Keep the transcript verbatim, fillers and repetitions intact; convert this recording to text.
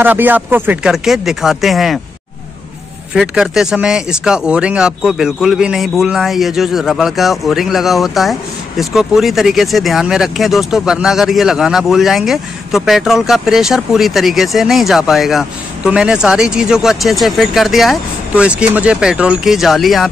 अभी आपको फिट करके दिखाते हैं। फिट करते समय इसका ओरिंग आपको बिल्कुल भी नहीं भूलना है। ये जो रबड़ का ओरिंग लगा होता है इसको पूरी तरीके से ध्यान में रखें दोस्तों, वरना अगर ये लगाना भूल जाएंगे तो पेट्रोल का प्रेशर पूरी तरीके से नहीं जा पाएगा। तो मैंने सारी चीज़ों को अच्छे से फिट कर दिया है। तो इसकी मुझे पेट्रोल की जाली यहाँ।